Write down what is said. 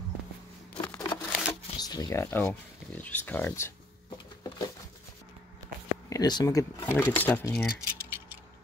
What else do we got? Oh, these are just cards. Yeah, there's some other good stuff in here.